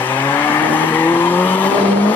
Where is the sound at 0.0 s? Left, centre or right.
Left.